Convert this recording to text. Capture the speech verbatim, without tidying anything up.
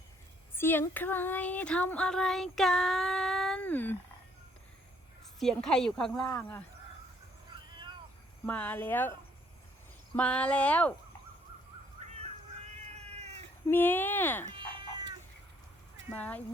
เสียงใครทำอะไรกัน เสียงใครอยู่ข้างล่างอะมาแล้ว มาแล้ว แม่ มาอีก